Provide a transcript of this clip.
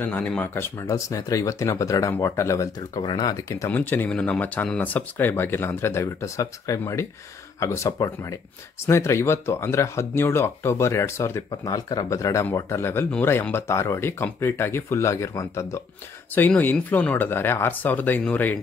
ನಾನು ನಿಮ್ಮ ಆಕಾಶ್ ಮಂಡಲ್. ಸ್ನೇಹಿತರೆ, ಇವತ್ತಿನ ಭದ್ರಾ dam water level ತಿಳ್ಕೊಬರೋಣ. ಅದಕ್ಕಿಂತ ಮುಂಚೆ ನೀವು ನಮ್ಮ ಚಾನಲ್ನ ಸಬ್ಸ್ಕ್ರೈಬ್ ಆಗಿಲ್ಲ ಅಂದರೆ ದಯವಿಟ್ಟು ಸಬ್ಸ್ಕ್ರೈಬ್ ಮಾಡಿ ಹಾಗೂ ಸಪೋರ್ಟ್ ಮಾಡಿ. ಸ್ನೇಹಿತರೆ, ಇವತ್ತು ಅಂದರೆ 17 October 2024ರ Bhadra dam water level 186 ಅಡಿ ಕಂಪ್ಲೀಟ್ ಆಗಿ ಫುಲ್ ಆಗಿರುವಂಥದ್ದು. ಸೊ ಇನ್ನು ಇನ್ಫ್ಲೋ ನೋಡಿದರೆ 6208.